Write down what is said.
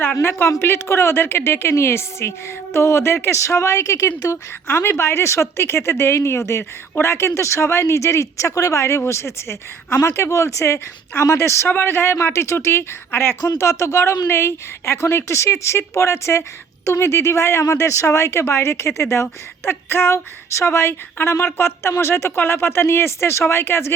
রান্না কমপ্লিট করে ওদেরকে ডেকে নিয়ে এসেছি। তো ওদেরকে সবাইকে কিন্তু আমি বাইরে সত্যি খেতে দেইনি ওদের, ওরা কিন্তু সবাই নিজের ইচ্ছা করে বাইরে বসেছে। আমাকে বলছে আমাদের সবার গায়ে মাটি চুটি, আর এখন তো অত গরম নেই, এখন একটু শীত শীত পড়েছে, তুমি দিদিভাই আমাদের সবাইকে বাইরে খেতে দাও। তা খাও সবাই। আর আমার কর্তা মশাই তো কলা পাতা নিয়ে এসছে, সবাইকে আজকে।